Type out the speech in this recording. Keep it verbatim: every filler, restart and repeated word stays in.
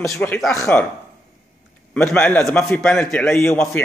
مش رح يتأخر. مثل ما قلنا، إذا ما في بانلتي علي وما في.